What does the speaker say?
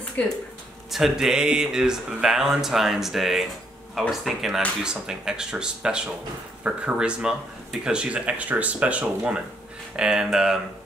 Scoop. Today is Valentine's Day. I was thinking I'd do something extra special for Charisma because she's an extra special woman. And